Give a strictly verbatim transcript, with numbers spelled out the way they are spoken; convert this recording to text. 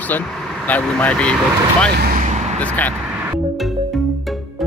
That we might be able to find this cat.